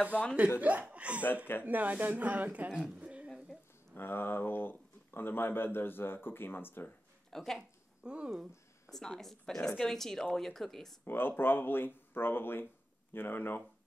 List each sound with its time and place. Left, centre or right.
0.6 s speech: right
2.7 s speech: centre
3.9 s speech: left
7.2 s speech: centre
7.5 s speech: centre
8.3 s a sound: centre
8.9 s speech: centre
11.1 s speech: left